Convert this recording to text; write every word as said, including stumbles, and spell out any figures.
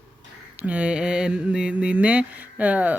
നിന്നെ.